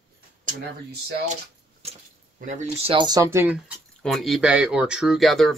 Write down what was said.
Whenever you sell something on eBay or Truegether,